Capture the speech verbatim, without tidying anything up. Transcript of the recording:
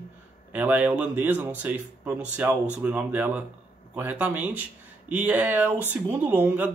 Ela é holandesa, não sei pronunciar o sobrenome dela corretamente. E é o segundo longa.